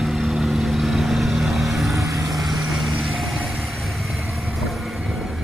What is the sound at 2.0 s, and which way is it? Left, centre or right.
Vehicle, right.